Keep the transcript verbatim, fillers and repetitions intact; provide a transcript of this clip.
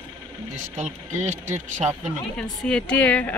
This called K-State Sharpening. You can see a deer.